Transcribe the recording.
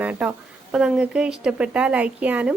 കേട്ടോ. അപ്പോൾ നിങ്ങൾക്ക് ഇഷ്ടപ്പെട്ടാൽ ലൈക്ക് ചെയ്യാനും.